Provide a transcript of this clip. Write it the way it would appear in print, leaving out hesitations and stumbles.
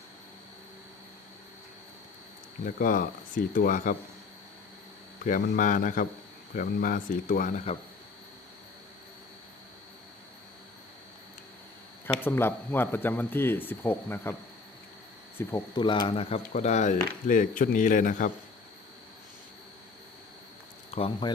แล้วก็4ตัวครับ เผื่อมันมานะครับ เผื่อมันมา4ตัวนะครับ ครับสำหรับงวดประจำวันที่ 16 นะครับ 16 ตุลานะครับ ก็ได้เลขชุดนี้เลยนะครับ ของหวย